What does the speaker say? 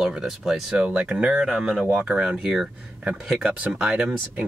Over this place. So like a nerd, I'm gonna walk around here and pick up some items and